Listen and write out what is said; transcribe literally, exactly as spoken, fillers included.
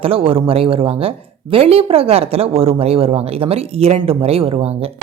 ஒரு முறை வருவாங்க, வெளி பிரகாரத்தில் ஒரு முறை வருவாங்க. இதை மாதிரி இரண்டு முறை வருவாங்க.